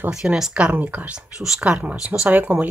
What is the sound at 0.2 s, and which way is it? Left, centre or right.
Speech, centre.